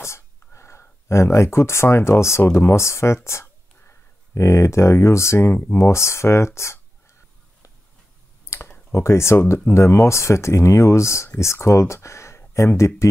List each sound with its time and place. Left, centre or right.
0.0 s speech: left
5.5 s speech: left
5.8 s speech: left
8.5 s clicking: left
8.9 s speech: left